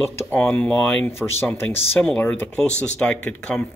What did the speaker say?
Looked online for something similar. The closest I could come